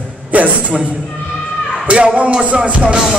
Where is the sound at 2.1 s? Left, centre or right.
Right.